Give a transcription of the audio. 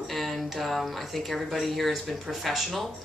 And I think everybody here has been professional.